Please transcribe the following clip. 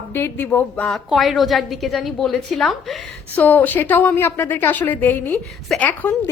Update দিব, কয় রোজার দিকে জানি বলেছিলাম, সো সেটাও আমি আপনাদেরকে আসলে দেইনি। সো এখন।